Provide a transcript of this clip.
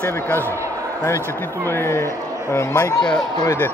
Sebe kaže, najveća titula je majka troje dece.